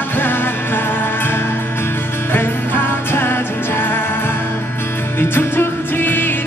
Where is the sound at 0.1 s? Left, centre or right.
Left.